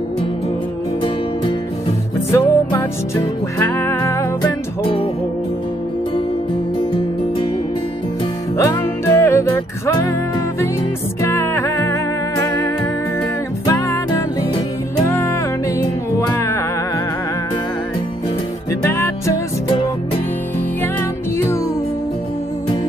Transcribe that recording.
With so much to have and hold. Under the curving sky, I'm finally learning why it matters for me and you.